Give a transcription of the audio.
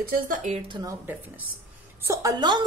Which is the eighth nerve deafness. So along